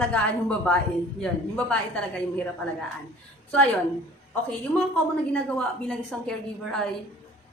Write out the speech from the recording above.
Alagaan yung babae. Yan, yung babae talaga yung mahirap alagaan. So, ayun. Okay, yung mga common na ginagawa bilang isang caregiver ay